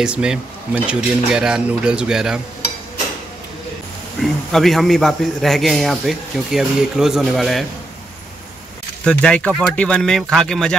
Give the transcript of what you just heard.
इसमें मंचूरियन वगैरह, नूडल्स वगैरह। अभी हम ही वापस रह गए हैं यहाँ पे क्योंकि अभी ये क्लोज़ होने वाला है। तो जायका 41 में खा के मज़ा।